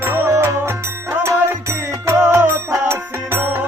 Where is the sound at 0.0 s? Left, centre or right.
Right.